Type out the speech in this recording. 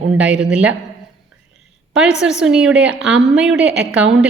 ഉണ്ടായിരുന്നില്ല. പൾസർ സുനിയുടെ അമ്മയുടെ അക്കൗണ്ടിൽ.